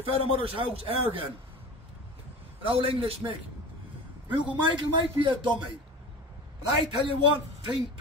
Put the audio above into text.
Father mother's house, Ergen. An old English Mick. Michael might be a dummy, but I tell you one thing.